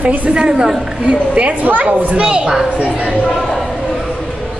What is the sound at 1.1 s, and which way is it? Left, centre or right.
Speech, right.